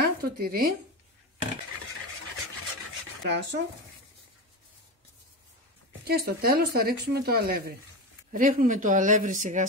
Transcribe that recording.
Το τυρί, πράσο και στο τέλος θα ρίξουμε το αλεύρι. Ρίχνουμε το αλεύρι σιγά.